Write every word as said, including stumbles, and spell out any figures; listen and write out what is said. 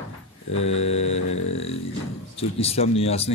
E, Türk İslam dünyasına.